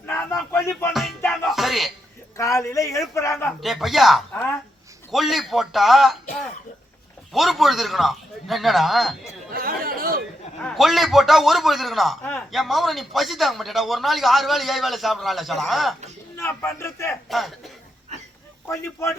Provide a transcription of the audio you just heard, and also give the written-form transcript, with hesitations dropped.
நான் தான் கொல்லி போனேன்ட்டாங்க. சரி. காலையில எழுப்புறாங்க. டேய் பையா, ஆ? கொல்லி போட்டா ஒரு பொழுது இருக்கணும். என்னடா கொல்லி போட்டா ஒரு பொழுது இருக்கணும். என் மாமனை நீ பசி தாங்க மாட்டேடா. ஒரு நாளைக்கு 6 வேளை 7 வேளை சாப்பிடறாள் சடா. என்ன பண்றது? கொல்லி போட்டு.